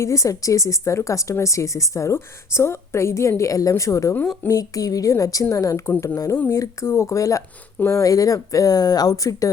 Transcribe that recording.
ఇది సెట్ చేసి ఇస్తారు, కస్టమైజ్ చేసి ఇస్తారు. సో ఇది అండి ఎల్ఎం షోరూమ్. మీకు ఈ వీడియో నచ్చిందని అనుకుంటున్నాను. మీకు ఒకవేళ ఏదైనా అవుట్ఫిట్.